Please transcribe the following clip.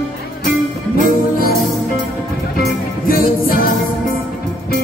Moonlight, good times.